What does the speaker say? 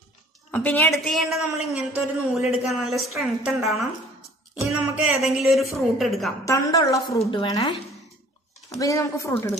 അപ്പം ഇനി അടുത്ത് ചെയ്യേണ്ട നമ്മൾ ഇങ്ങനത്തെ ഒരു നൂലെടുക്കാൻ നല്ല സ്ട്രെങ്ത് ഉണ്ടാവണം. ഇനി നമുക്ക് ഏതെങ്കിലും ഒരു ഫ്രൂട്ട് എടുക്കാം, തണ്ടുള്ള ഫ്രൂട്ട് വേണേ. അപ്പം ഇനി നമുക്ക് ഫ്രൂട്ട് എടുക്കാം.